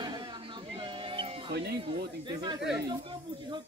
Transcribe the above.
Foi nem gol, tem que ter replay.